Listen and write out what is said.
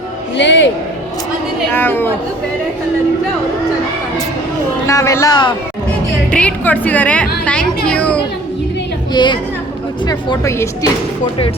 ಲೇ. ನಾವೆಲ್ಲ treat ಕೊಡ್ಸಿದ್ದಾರೆ. Thank you. ಏ ಮುಚ್ಚೆ, ಫೋಟೋ ಎಷ್ಟು ಫೋಟೋ.